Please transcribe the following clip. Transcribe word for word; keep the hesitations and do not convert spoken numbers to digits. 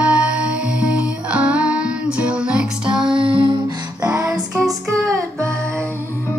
Until next time, last kiss goodbye.